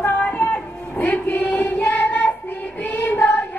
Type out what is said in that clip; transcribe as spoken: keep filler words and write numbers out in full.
Тільки не вести.